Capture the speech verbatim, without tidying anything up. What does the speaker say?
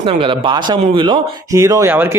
కదా, భాష మూవీలో హీరో ఎవరికి.